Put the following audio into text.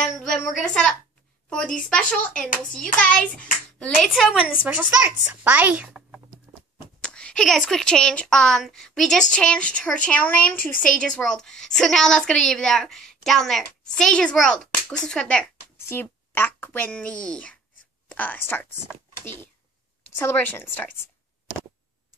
And then we're going to set up for the special, and we'll see you guys later when the special starts. Bye. Hey guys, quick change. We just changed her channel name to Sage's World. So now that's going to be there, down there. Sage's World. Go subscribe there. See you back when the starts. The celebration starts.